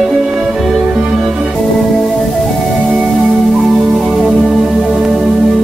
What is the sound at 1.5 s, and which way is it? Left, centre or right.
Music, centre.